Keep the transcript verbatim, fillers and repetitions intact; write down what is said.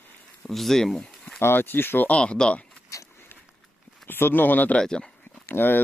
В зиму. А ті, що. А, да. З одного на третє. Е,